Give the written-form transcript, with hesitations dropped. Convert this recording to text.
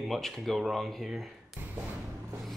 Much can go wrong here.